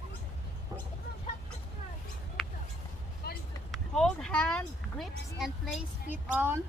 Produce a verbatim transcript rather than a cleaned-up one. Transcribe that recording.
Hold hand, grips, and place feet on.